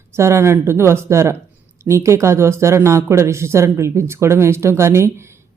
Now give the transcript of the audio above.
Sir అని అంటుంది వసుధార. నీకే కాదు వసుధార, నాకు కూడా రిషి సార్ అని పిలిపించుకోవడం ఇష్టం, కానీ.